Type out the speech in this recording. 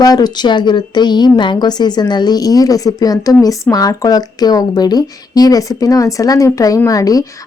ರುಚಿಯಾಗಿರುತ್ತೆ. ಈ ಮ್ಯಾಂಗೋ ಸೀಸನಲ್ಲಿ ಈ ರೆಸಿಪಿ ಅಂತೂ ಮಿಸ್ ಮಾಡ್ಕೊಳ್ಳೋಕ್ಕೆ ಹೋಗಬೇಡಿ. ಈ ರೆಸಿಪಿನ ಒಂದ್ಸಲ ನೀವು ಟ್ರೈ ಮಾಡಿ.